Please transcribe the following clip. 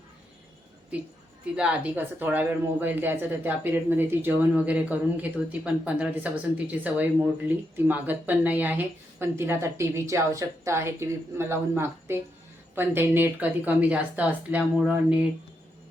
तिला आधी कसं थोडा वेळ मोबाईल द्यायचा, तर त्या पिरियडमध्ये ती जेवण वगैरे करून घेत होती. पण 15 दिवसापासून तिची सवय मोडली. ती मागत पण नाही आहे. पण तिला आता टीव्हीची आवश्यकता आहे. टीव्ही लावून मागते, पण ते नेट कधी कमी जास्त असल्यामुळं नेट.